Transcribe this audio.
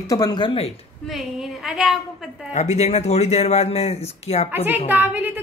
तो बंद कर लाइट। नहीं, अरे आपको पता है। अभी देखना थोड़ी देर बाद मैं इसकी आपको अच्छा एक दावेली तो।